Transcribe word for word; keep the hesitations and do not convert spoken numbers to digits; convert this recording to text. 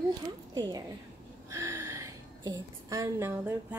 We have there? It's another